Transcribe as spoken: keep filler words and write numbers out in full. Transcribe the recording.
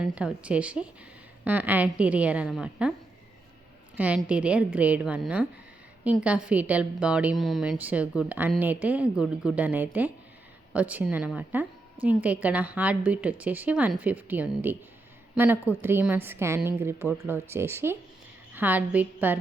వచ్చేసి యాంటీరియర్ అనమాట, anterior grade one. ఇంకా foetal body moments good అన్నీ అయితే గుడ్ గుడ్ అని అయితే వచ్చిందనమాట. ఇంకా ఇక్కడ హార్ట్ బీట్ వచ్చేసి వన్ ఫిఫ్టీ ఉంది. మనకు three months scanning రిపోర్ట్లో వచ్చేసి heart beat per.